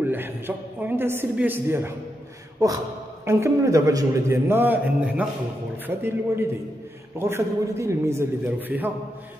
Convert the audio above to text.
كل حاجة وعندها السلبيات ديالها. واخا نكملوا دابا الجولة ديالنا. عندنا هنا الغرفة ديال الوالدين. الغرفة ديال الوالدين الميزة اللي داروا فيها.